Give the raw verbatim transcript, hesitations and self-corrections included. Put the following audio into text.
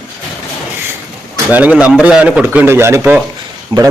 വേണമെങ്കിൽ നമ്പർ ഞാൻ കൊടുക്കുന്നുണ്ട്. ഞാനിപ്പോൾ ഇവിടെ.